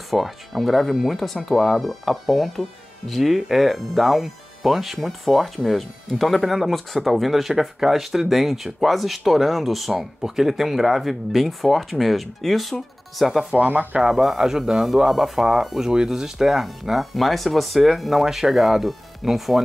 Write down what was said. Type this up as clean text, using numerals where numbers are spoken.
Forte. É um grave muito acentuado a ponto de dar um punch muito forte mesmo. Então, dependendo da música que você está ouvindo, ele chega a ficar estridente, quase estourando o som, porque ele tem um grave bem forte mesmo. Isso, de certa forma, acaba ajudando a abafar os ruídos externos, né? Mas se você não é chegado num fone